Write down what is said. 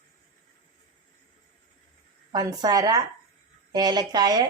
പഞ്ചസാര, ഏലക്കായ.